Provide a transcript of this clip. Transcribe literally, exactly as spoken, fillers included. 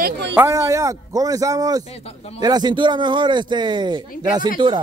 Vaya, ya, comenzamos. De la cintura mejor, este, de la cintura.